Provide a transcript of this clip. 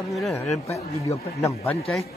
Empat, tiga, empat, enam ban, cai.